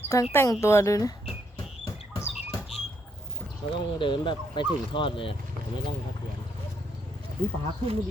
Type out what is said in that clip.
ทั้งแต่งตัวดูนะ เราต้องเดินแบบไปถึงทอดเลยอะไม่ต้องพักเรียน อุ้ยฝาขึ้นไม่ดี